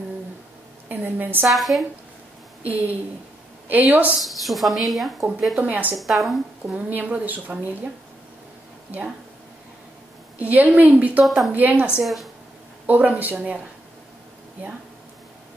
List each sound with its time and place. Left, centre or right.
0.8 s a sound: right
1.5 s speech: centre
2.6 s a woman's voice: right
4.2 s speech: centre
5.6 s a woman's voice: right
5.9 s speech: centre
6.6 s a woman's voice: right
10.4 s a woman's voice: right
11.2 s speech: centre
11.5 s a woman's voice: right
12.0 s speech: centre
12.8 s a woman's voice: right